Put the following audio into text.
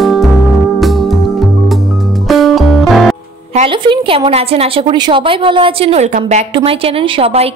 Hello friend, কেমন আছেন? আশা করি সবাই ভালো আছেন। Welcome back to my channel. সবাই